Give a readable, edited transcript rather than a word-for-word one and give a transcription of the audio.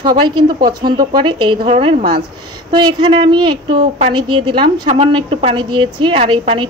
সবাই কিন্তু পছন্দ করে এই ধরনের মাছ। তো এখানে আমি একটু পানি দিয়ে দিলাম, সামান্য একটু পানি দিয়েছি। আর এই পানি।